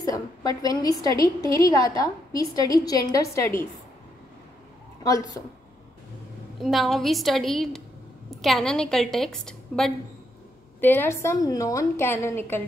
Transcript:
But when we study Therigatha, we study gender studies also. Now we studied canonical text, but there are some non-canonical